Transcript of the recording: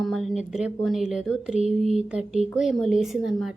మమ్మల్ని నిద్రే పోనీయలేదు. 3:30కో ఏమో లేచిందనమాట.